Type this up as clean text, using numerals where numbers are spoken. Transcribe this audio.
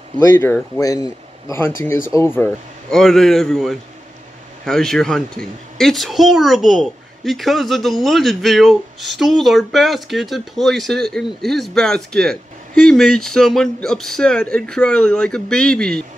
Later, when the hunting is over. Alright, everyone. How's your hunting? It's horrible! Because of the Londonville stole our basket and placed it in his basket. He made someone upset and cry like a baby.